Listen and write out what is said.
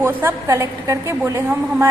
वो सब कलेक्ट करके बोले हम हमारे।